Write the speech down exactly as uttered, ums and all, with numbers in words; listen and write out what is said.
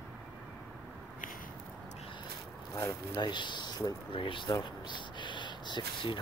A lot of nice slate graves though from sixteen.